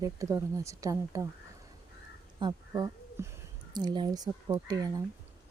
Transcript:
ഇട്ട് തുടങ്ങാൻ വെച്ചിട്ടാണ് കേട്ടോ. അപ്പോൾ എല്ലാവരും സപ്പോർട്ട് ചെയ്യണം.